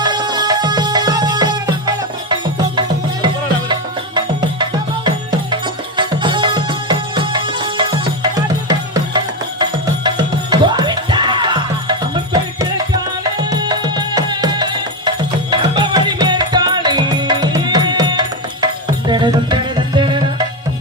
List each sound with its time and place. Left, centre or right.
0.0 s music: centre
6.0 s music: centre